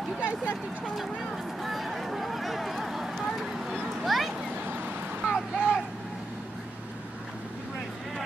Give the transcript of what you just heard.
You guys have to turn around. What?